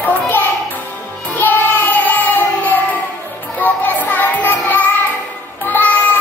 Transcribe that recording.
Күкәй.